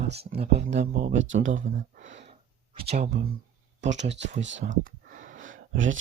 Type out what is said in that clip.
Zapewne byłoby cudowne. Chciałbym poczuć twój smak. Życie.